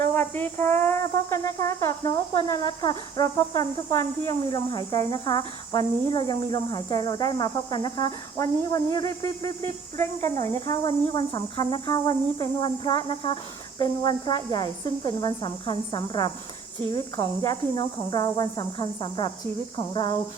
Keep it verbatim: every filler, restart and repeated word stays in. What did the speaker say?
สวัสดีค่ะ พบกันนะคะกับนกวรรณรัตน์ค่ะ เราพบกันทุกวันที่ยังมีลมหายใจนะคะ วันนี้เรายังมีลมหายใจเราได้มาพบกันนะคะ วันนี้วันนี้รีบรีบรีบรีบเร่งกันหน่อยนะคะ วันนี้วันสำคัญนะคะ วันนี้เป็นวันพระนะคะ เป็นวันพระใหญ่ซึ่งเป็นวันสำคัญสำหรับชีวิตของญาติพี่น้องของเราวันสำคัญสำหรับชีวิตของเรา